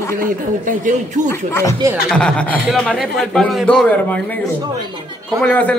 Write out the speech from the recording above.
Quiere un chucho, te quiera. Que lo amarré por el palo Un Doberman negro. ¿Cómo le va a hacer?